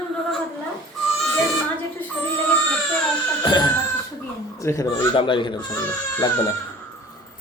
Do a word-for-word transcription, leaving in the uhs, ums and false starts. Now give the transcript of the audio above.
রোগা পাতলা, বেশ মাছ একটু শরীর লেগেছে, একটু আস্তে আস্তে বাচ্চা শুকিয়ে নিচ্ছে। রেখে দেন, ওই গামলায় রেখে দেন সবগুলো, লাগবে না।